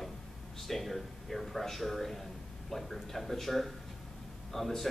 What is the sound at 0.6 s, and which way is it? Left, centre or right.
A man's voice, centre.